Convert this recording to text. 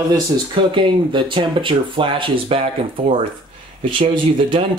This is cooking, the temperature flashes back and forth. It shows you the done